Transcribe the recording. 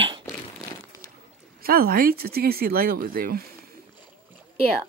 Is that light? I think I see light over there. Yeah.